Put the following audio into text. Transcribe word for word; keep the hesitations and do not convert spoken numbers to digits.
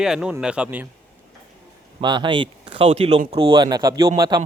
นุ่นนะครับนี่ มาให้เข้าที่โรงครัวนะครับโยมมาทำ